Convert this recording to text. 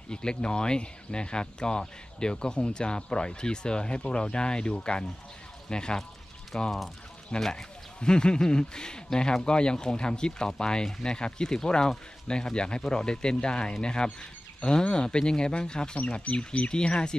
อีกเล็กน้อยนะครับ ก็เดี๋ยวก็คงจะปล่อย teaser ให้พวกเราได้ดูกันนะครับ ก็นั่นแหละ นะครับ ก็ยังคงทำคลิปต่อไปนะครับ คิดถึงพวกเรานะครับ อยากให้พวกเราได้เต้นได้นะครับ เป็นยังไงบ้างครับสำหรับ EP ที่